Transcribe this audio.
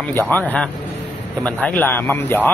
Mâm vỏ rồi ha. Thì mình thấy là mâm vỏ.